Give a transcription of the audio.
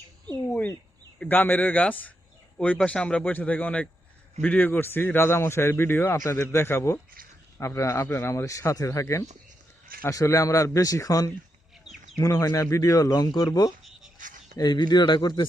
ওই গামেরের গাছ, ওই পাশে আমরা বসে থেকে অনেক ভিডিও করছি, রাজামশাইয়ের ভিডিও আপনাদের দেখাবো। আপনারা আমাদের সাথে থাকেন। আসলে আমরা আর বেশিক্ষণ মনে হয় না ভিডিও লং করব। এই ভিডিওটা করতে।